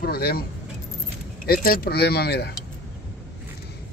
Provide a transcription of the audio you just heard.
Problema. Este es el problema, mira.